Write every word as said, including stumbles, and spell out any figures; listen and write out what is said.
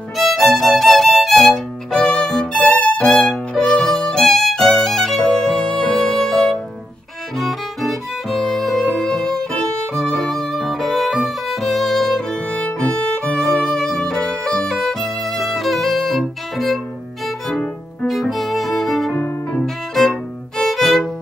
(no speech)